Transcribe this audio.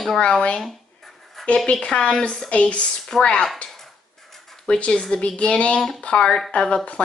Growing, it becomes a sprout, which is the beginning part of a plant.